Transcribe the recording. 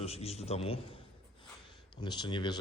Już iść do domu. On jeszcze nie wie, że